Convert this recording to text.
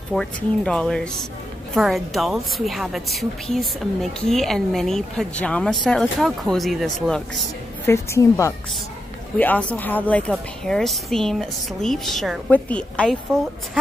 $14. For adults, we have a two-piece Mickey and Minnie pajama set. Look how cozy this looks. 15 bucks. We also have like a Paris themed sleep shirt with the Eiffel